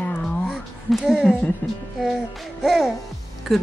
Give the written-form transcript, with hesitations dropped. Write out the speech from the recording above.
Now. Good.